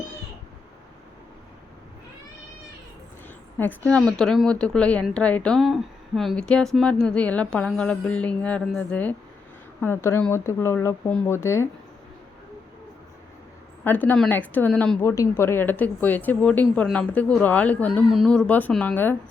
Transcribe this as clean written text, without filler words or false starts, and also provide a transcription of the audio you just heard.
Next நம்ம துறைமுகத்துக்குள்ளே enter ஆகிட்டோம். வித்தியாசமாக இருந்தது, எல்லாம் பழங்கால பில்டிங்காக இருந்தது அந்த துறைமுகத்துக்குள்ளே உள்ளே போகும்போது. அடுத்து நம்ம நெக்ஸ்ட்டு வந்து நம்ம போட்டிங் போகிற இடத்துக்கு போயாச்சு. போட்டிங் போகிற இடத்துக்கு ஒரு ஆளுக்கு வந்து 300 ரூபா சொன்னாங்க.